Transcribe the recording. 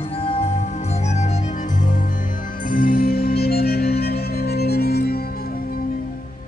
(no speech)